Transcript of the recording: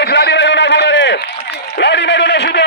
লাডি মারো না ঘোড়ারে, লাডি মারো না শুধু।